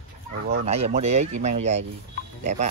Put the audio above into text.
Ồ, nãy giờ mới để ý chị mang đôi giày gì đẹp á.